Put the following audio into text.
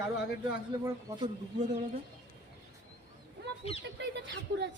আরো আগেরটা আসলে পরে কত দুপুর হতে বলো তো? প্রত্যেকটাই তো ঠাকুর আছে।